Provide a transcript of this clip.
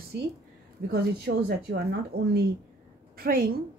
See, because it shows that you are not only praying.